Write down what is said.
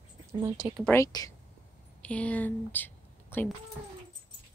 I'm going to take a break and clean.